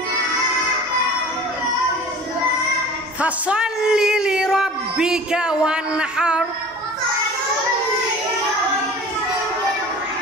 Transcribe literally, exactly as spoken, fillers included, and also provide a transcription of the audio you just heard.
ফাসাল্লি লিরাব্বিকা ওয়ানহার।